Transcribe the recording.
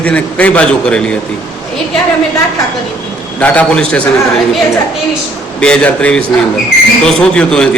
ને કઈ બાજુ કરેલી હતી? એ ત્યારે અમે દાઠા કરી હતી. ડાટા પોલીસ સ્ટેશને કરેલી હતી? 2023માં. 2023ની અંદર. તો શું થયું હતું?